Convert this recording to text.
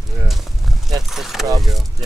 Yeah. That's the problem.